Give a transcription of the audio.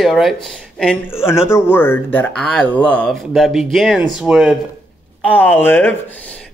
All right. And another word that I love that begins with olive.